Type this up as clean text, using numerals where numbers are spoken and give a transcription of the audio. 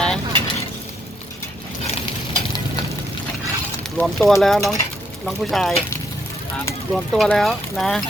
รวมตัวแล้วน้องน้องผู้ชาย รวมตัวแล้วนะ